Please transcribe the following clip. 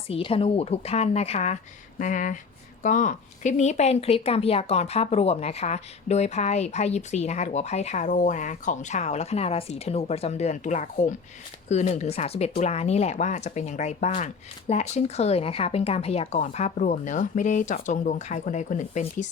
ศีธนูทุกท่านนะคะนะคะก็คลิปนี้เป็นคลิปการพยากรณ์ภาพรวมนะคะ โดยไพ่ยิปซีนะคะหรือว่าไพ่ทาโร่นะของชาวลัคนาราศีธนูประจำเดือนตุลาคม คือ 1-31 ตุลานี่แหละว่าจะเป็นอย่างไรบ้าง และเช่นเคยนะคะ เป็นการพยากรณ์ภาพรวมเนอะไม่ได้เจาะจงดวงใครคนใดคนหนึ่งเป็นพิ